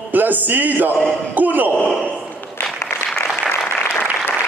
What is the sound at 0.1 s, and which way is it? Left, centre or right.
A man's voice, right.